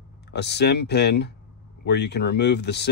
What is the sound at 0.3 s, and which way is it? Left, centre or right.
Speech, left.